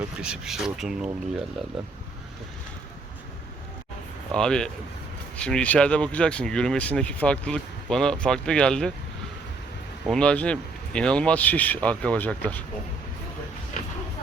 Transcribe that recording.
Öfkesi pis otunun olduğu yerlerden. Abi şimdi içeride bakacaksın, yürümesindeki farklılık bana farklı geldi. Onun haricinde inanılmaz şiş arka bacaklar.